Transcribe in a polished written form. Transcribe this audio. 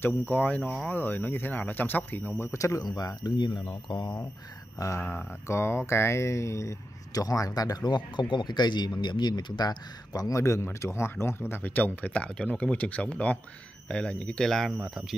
Trông coi nó rồi nó như thế nào, nó chăm sóc thì nó mới có chất lượng và đương nhiên là nó có cái chỗ hoa chúng ta được, đúng không? Không có một cái cây gì mà nghiễm nhiên mà chúng ta quẳng ngoài đường mà nó trổ hoa, đúng không? Chúng ta phải trồng, phải tạo cho nó một cái môi trường sống, đúng không? Đây là những cái cây lan mà thậm chí.